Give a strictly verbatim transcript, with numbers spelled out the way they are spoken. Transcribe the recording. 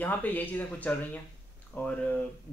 यहाँ पे यही चीज़ें कुछ चल रही हैं और।